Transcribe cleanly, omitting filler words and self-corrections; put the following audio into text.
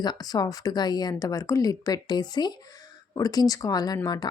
సాఫ్ట్గా అయ్యేంత వరకు లిడ్ పెట్టేసి ఉడికించుకోవాలన్నమాట.